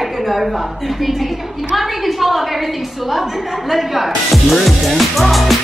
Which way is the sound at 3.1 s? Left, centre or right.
Centre.